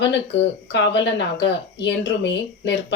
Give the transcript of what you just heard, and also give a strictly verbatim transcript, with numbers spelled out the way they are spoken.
அவனுக்கு காவலனாக என்றுமே நிற்பான்.